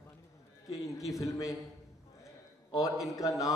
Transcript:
कि इनकी फिल्में और इनका नाम।